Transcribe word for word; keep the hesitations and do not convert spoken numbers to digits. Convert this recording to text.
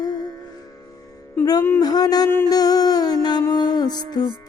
ব্রহ্মানন্দ নমস্তুভ্যং।